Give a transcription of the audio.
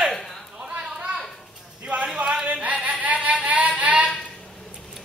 รอได้รอได้ ที่วางที่วางเอ็น แอบแอบแอบแอบแอบแอบ